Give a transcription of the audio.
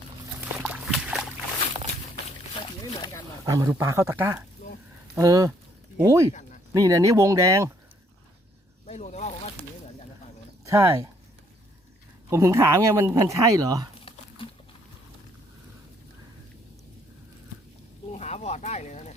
แต่สีไม่เหมือนกันนะ เอามาดูปลาเข้าตะกร้า เอออุ้ย นี่เนี่ยนี่วงแดง ไม่รู้แต่ว่าผมว่าสีไม่เหมือนกันนะฝั่งนู้น ใช่ ผมถึงถามไงมันใช่เหรอ ลุงหาบอร์ดได้เลยนะเนี่ย